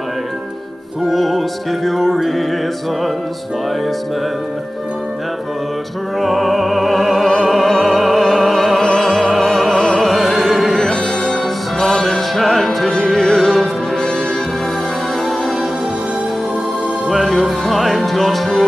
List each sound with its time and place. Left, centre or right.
1.0 s music: centre
6.1 s music: centre
17.1 s music: centre